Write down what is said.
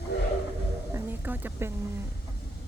อันนี้ก็จะเป็น